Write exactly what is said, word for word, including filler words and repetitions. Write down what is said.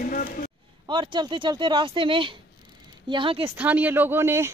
और चलते चलते रास्ते में यहाँ के स्थानीय लोगों ने।